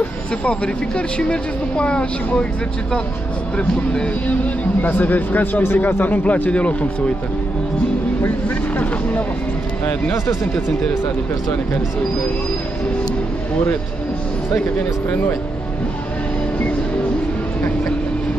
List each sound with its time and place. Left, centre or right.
0.5 s speech: left
3.5 s speech: left
4.8 s a man's voice: left
8.5 s a man's voice: left
10.2 s speech: left
14.8 s a man's voice: left